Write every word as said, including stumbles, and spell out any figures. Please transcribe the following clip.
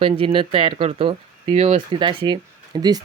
पण जी नथ तयार करतो ती व्यवस्थित अशी दिसते.